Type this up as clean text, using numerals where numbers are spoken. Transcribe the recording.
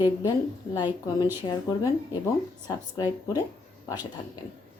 দেখবেন, like, comment, share করবেন এবং সাবস্ক্রাইব করে পাশে থাকবেন।